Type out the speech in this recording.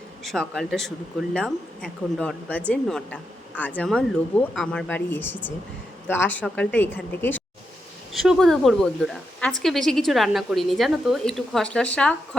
সকালটা শুরু করলাম। এখন ডট বাজে 9টা। আজ আমার লোবো আমার বাড়ি এসেছে, তো আজ সকালটা এখান থেকে। শুভ দুপুর বন্ধুরা। আজকে বেশি কিছু রান্না করিনি জানো তো, একটু খসলার শাক।